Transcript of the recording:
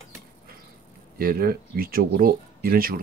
얘를 위쪽으로 이런 식으로.